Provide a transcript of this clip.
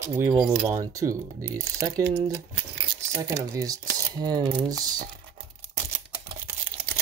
We will move on to the second of these tins.